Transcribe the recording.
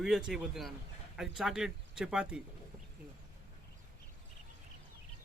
Video చేయబోతున్నాను. అది chocolate chapati.